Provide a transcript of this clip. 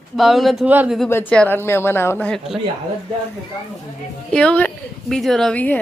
બાવને થુવાર દીધું બચારાને, મહેમાન આવવાના એટલે. એવું હે, બીજો રવિ હે.